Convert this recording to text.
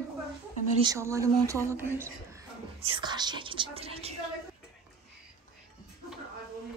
Ömer inşallah limonata alabilir. Siz karşıya geçin direkt.